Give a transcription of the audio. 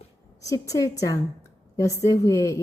17장 엿새 후에.